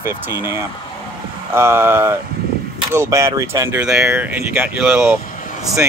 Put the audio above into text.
15 amp. Little battery tender there, and you got your little sink.